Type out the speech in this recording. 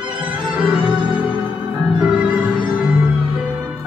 (no speech)